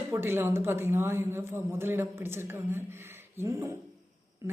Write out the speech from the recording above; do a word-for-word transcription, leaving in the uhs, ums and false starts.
போட்டியில் வந்து பார்த்திங்கன்னா இவங்க முதலிடம் பிடிச்சிருக்காங்க. இன்னும்.